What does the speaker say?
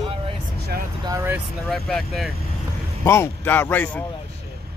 Die Racing. Shout out to Die Racing. They're right back there. Boom. Die Racing. All that shit.